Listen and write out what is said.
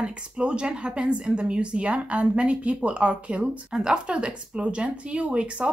An explosion happens in the museum and many people are killed. And after the explosion, Theo wakes up.